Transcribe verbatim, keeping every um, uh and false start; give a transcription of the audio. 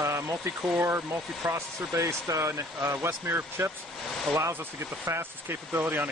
Uh, multi-core, multi-processor based uh, uh, Westmere chips allows us to get the fastest capability on